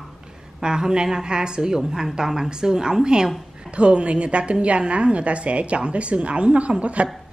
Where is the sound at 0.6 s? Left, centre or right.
Centre.